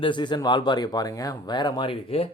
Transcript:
இந்த சீசன் வால்பாறையை பாருங்கள், வேறு மாதிரி இருக்குது.